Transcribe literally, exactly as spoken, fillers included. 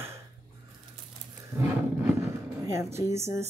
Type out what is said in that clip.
We have Jesus.